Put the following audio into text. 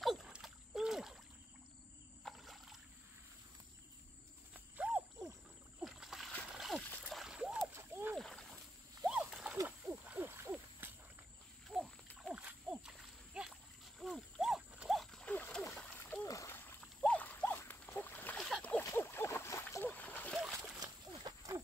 Oh. Oh. Oh. Oh. Oh. Oh. Oh. Oh. Yeah. Oh. Oh. Oh. Oh. Oh. Oh.